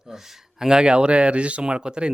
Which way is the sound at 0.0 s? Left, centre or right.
Centre.